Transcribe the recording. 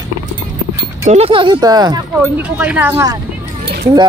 Tulak na kita. Ako, hindi ko kailangan. Wala.